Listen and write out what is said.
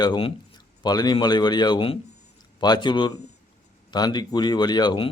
வழியாகவும் பழனிமலை வழியாகவும் பாச்சலூர் தாண்டிக்குடி வழியாகவும்.